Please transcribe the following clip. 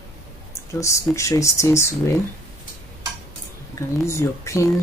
Just make sure it stays well. You can use your pin.